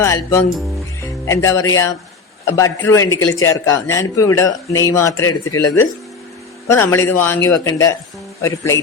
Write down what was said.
അല്പം എന്താ പറയുക, ബട്ടർ വേണ്ടിക്കൽ ചേർക്കാം. ഞാനിപ്പോൾ ഇവിടെ നെയ്യ് മാത്രമേ എടുത്തിട്ടുള്ളത്. അപ്പോൾ നമ്മളിത് വാങ്ങി വെക്കേണ്ട ഒരു പ്ലേറ്റ്.